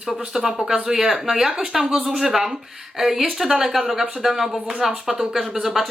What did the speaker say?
Po prostu Wam pokazuję, no jakoś tam go zużywam. Jeszcze daleka droga przede mną, bo włożyłam szpatułkę, żeby zobaczyć,